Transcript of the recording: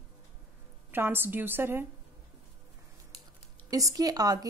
Transducer है। इसके आगे।